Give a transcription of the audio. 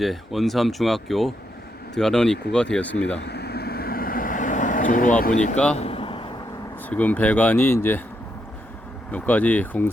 이제 원삼중학교 들어가는 입구가 되었습니다. 이쪽으로 와 보니까 지금 배관이 이제 여기까지